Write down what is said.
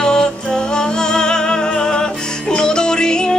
Nu dorin.